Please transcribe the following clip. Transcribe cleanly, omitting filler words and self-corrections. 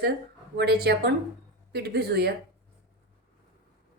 वड्याचे आपण पीठ भिजवूया.